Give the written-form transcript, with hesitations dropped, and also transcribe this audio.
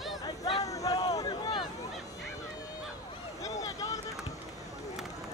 Hey, Donovan, 21. Get in there, Donovan.